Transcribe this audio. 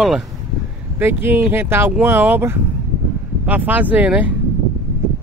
Tem que inventar alguma obra para fazer, né?